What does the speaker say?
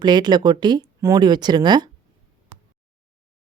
பிளேட்டில் கொட்டி மூடி வச்சுருங்க.